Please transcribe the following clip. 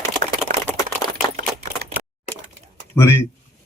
మరి.